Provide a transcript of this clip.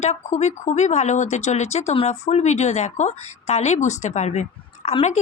খুবই খুবই ভালো হতে চলেছে, তোমরা ফুল ভিডিও দেখো, তাহলেই বুঝতে পারবে। আমরা কি।